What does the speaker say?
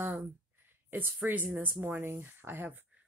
It's freezing this morning. I have